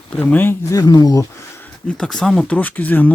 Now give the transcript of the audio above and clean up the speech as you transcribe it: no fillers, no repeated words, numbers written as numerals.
Прямий зігнуло. І так само трошки зігнуло.